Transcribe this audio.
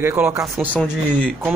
E colocar a função de como